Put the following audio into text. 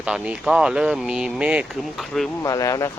ตอนนี้ก็เริ่มมีเมฆครึ้มๆมาแล้วนะ